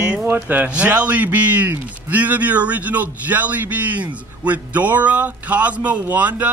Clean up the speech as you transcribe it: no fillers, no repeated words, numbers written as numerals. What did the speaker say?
What the heck? Jelly beans. These are the original jelly beans with Dora, Cosmo Wanda,